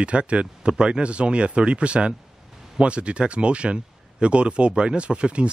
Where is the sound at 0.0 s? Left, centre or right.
Right.